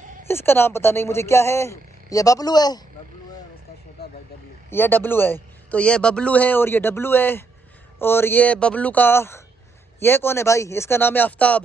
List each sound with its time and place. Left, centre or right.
0.3 s a man's voice: centre
4.0 s vehicle: left
4.6 s a man's voice: centre